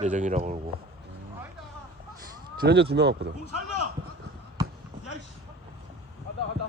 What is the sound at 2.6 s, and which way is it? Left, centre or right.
Speech, right.